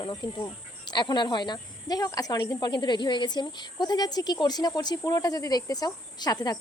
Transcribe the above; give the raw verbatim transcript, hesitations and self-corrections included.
কিন্তু এখন আর হয় না। যাই হোক, আজকে অনেকদিন পর কিন্তু রেডি হয়ে গেছি আমি। কোথায় যাচ্ছি, কি করছি না করছি, পুরোটা যদি দেখতে চাও সাথে থাকো।